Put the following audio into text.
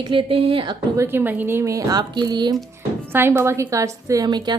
देख लेते हैं अक्टूबर के महीने में आपके लिए साईं बाबा के कार्ड से हमें क्या।